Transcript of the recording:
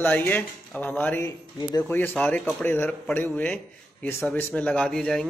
आइए अब हमारी ये देखो, ये सारे कपड़े इधर पड़े हुए हैं, ये सब इसमें लगा दिए जाएंगे।